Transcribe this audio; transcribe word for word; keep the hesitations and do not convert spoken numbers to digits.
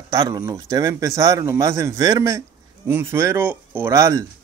Tratarlo, no, usted va a empezar nomás enferme, un suero oral.